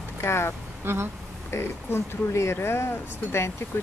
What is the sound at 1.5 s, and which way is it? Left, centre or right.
Speech, left.